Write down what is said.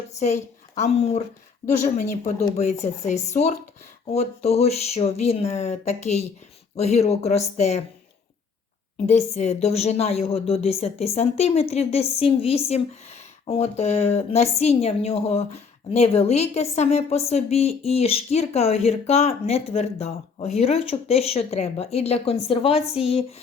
Цей Амур. Дуже мені подобається цей сорт, от, того, що він такий огірок росте, десь довжина його до 10 см, десь 7-8. От, насіння в нього невелике саме по собі, і шкірка огірка не тверда. Огірочок те, що треба. І для консервації.